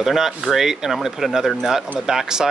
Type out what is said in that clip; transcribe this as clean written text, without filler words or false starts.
They're not great, and I'm going to put another nut on the back side.